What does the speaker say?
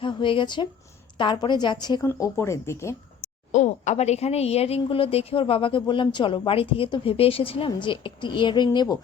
হয়ে গেছে, তারপরে যাচ্ছে এখন ওপরের দিকে। ও আবার এখানে ইয়াররিংগুলো দেখে ওর বাবাকে বললাম চলো, বাড়ি থেকে তো ভেবে এসেছিলাম যে একটি ইয়াররিং নেব।